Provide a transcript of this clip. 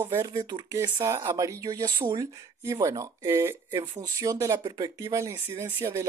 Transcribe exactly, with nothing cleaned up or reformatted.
Verde, turquesa, amarillo y azul. Y bueno, eh, en función de la perspectiva y la incidencia de la